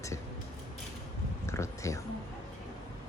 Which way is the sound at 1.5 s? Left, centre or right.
Centre.